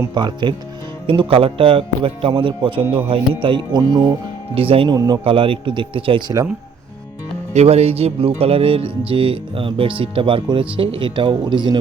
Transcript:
Perfect, কিন্তু কালারটা খুব একটা আমাদের পছন্দ হয়নি, তাই অন্য ডিজাইন অন্য কালার একটু দেখতে চাইছিলাম। এবার এই যে ব্লু কালারের যে বেডশিটটা বার করেছে, এটাও রিজনেবল।